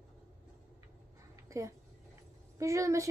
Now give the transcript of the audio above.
Okay. Pretty sure the mission.